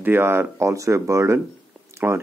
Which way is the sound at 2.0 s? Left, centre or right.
Right.